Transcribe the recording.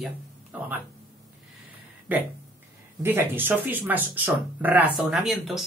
No va mal. Bien, dice aquí, sofismas son razonamientos.